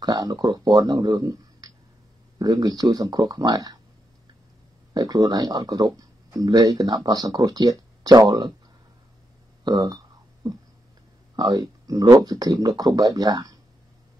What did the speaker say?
ការអនុគ្រោះពន្ធហ្នឹងរឿងគេជួយសង្គ្រោះខ្មែរ ហើយខ្លួនឯងអត់គោរព រំលាយគណៈបក្សសង្គ្រោះជាតិចោល អឺហើយរំលោភសិទ្ធិមនុស្សគ្រប់បែបយ៉ាង។